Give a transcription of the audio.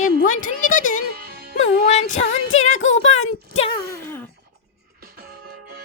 무한천재거든. 무한천재라고 반짝.